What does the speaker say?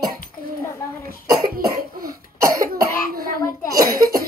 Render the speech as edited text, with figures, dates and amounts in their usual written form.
Because you don't know how to stretch. Not like that.